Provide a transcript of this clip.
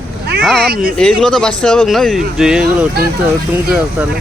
হ্যাঁ, এইগুলো তো বাঁচতে হবে না, এগুলো টুংতে হবে, টুংতে হবে তাহলে।